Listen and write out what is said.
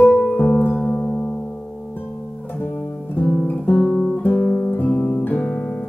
(no speech)